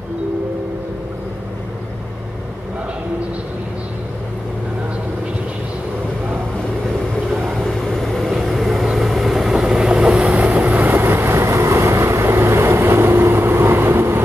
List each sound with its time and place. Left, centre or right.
7.5 s vehicle: centre; by 14.2 s right